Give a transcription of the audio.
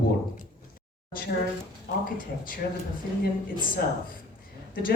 Board. Architecture, the pavilion itself. The